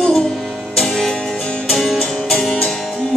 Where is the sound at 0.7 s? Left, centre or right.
Centre.